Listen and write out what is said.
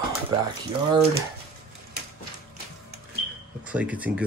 Backyard. Looks like it's in good.